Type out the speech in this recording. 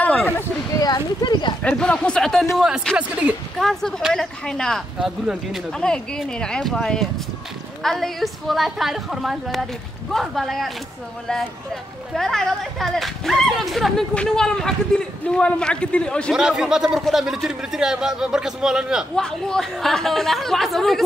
Mashrigeeya militariga. Cirbada ku socotaa, nin waa askari iska dhigi. Kaar soo bax, wayna kaxaynaa. Aa, gurigaan geynayna. Anaga geynayna, ceeb waaye. Alla Yuusuf, walaahi taariikh hor maanta lagaa dhigay, gool baa lagaa dhigso walaahi. Feeraha gado intaa le. Iska dhaaf, nin waala maxaa ka dili? Nin waala maxaa ka dili oo shimbiro? Waraa fiir maanta markuu dhaa military, military markaas ma waalan miya? Waxaas aduu.